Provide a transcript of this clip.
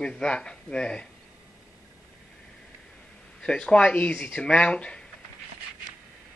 With that there. So it's quite easy to mount.